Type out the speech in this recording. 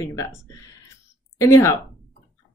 Think that's anyhow.